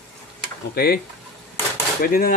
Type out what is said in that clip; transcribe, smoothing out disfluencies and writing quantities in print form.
Okay? Pwede na.